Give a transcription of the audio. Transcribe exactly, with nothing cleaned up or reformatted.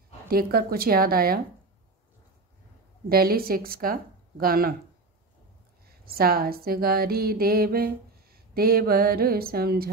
देखकर कुछ याद आया दिल्ली सिक्स का गाना, सास गारी देवे देवर समझा।